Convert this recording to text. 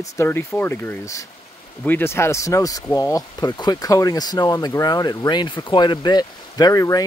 It's 34 degrees. We just had a snow squall, put a quick coating of snow on the ground. It rained for quite a bit, very rainy.